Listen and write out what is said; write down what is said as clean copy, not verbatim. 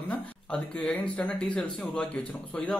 அதுக்கு எகென்ஸ்டான டி செல்ஸையும் உருவாக்கி வச்சிரும். ஸோ இதான்.